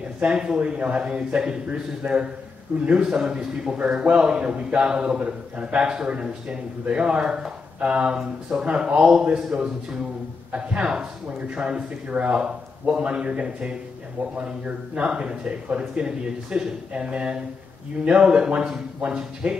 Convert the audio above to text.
And thankfully, having executive producers there who knew some of these people very well, we got a little bit of kind of backstory and understanding of who they are. So kind of all of this goes into account when you're trying to figure out what money you're going to take and what money you're not going to take, but it's going to be a decision. And then you know that once you take